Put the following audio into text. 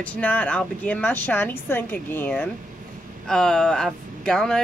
Tonight I'll begin my shiny sink again. I've gone